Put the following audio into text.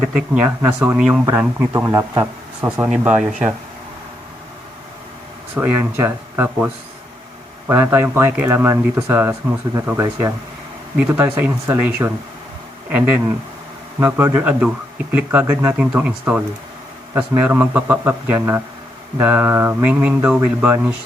Detect niya na Sony yung brand nitong laptop. So, Sony Vaio siya. So, ayan siya. Tapos, wala na tayong pakikialaman dito sa sumusunod na to, guys. Yan. Dito tayo sa installation. And then, no further ado, i-click kagad natin tong install. Tapos, meron magpa-pop up dyan na the main window will vanish.